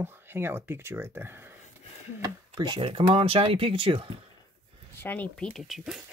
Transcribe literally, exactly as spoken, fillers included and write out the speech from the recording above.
Hang out with Pikachu right there. Appreciate it. Come on, shiny Pikachu. Shiny Pikachu.